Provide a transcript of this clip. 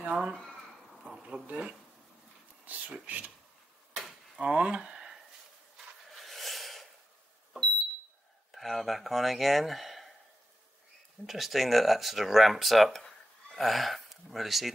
On, all plugged in, switched on, power back on again. Interesting that that sort of ramps up. Really see.